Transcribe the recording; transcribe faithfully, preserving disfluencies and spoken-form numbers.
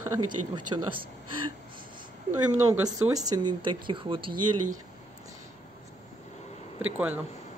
Где-нибудь у нас. Ну и много сосен и таких вот елей. Прикольно.